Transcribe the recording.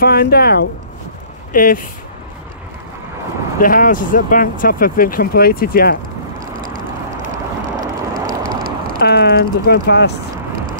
Find out if the houses at Banktop have been completed yet. And I'm going past.